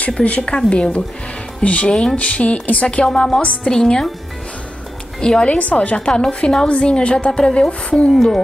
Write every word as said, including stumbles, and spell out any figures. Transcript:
Tipos de cabelo. Gente, isso aqui é uma amostrinha. E olhem só, já tá no finalzinho, já tá pra ver o fundo.